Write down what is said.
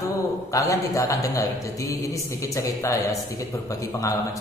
Itu kalian tidak akan dengar. Jadi ini sedikit cerita ya, sedikit berbagi pengalaman.